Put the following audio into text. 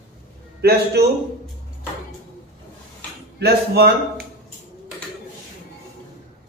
Plus 2 plus 1।